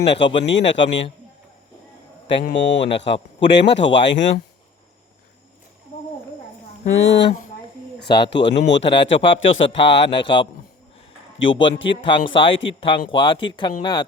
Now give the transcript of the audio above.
นะครับ วันนี้นะครับนี่ แตงโมนะครับ ผู้ใดมาถวายเฮ้อ เฮ้อ สาธุอนุโมทนาเจ้าภาพเจ้าศรัทธานะครับ อยู่บนทิศทางซ้ายทิศทางขวาทิศข้างหน้า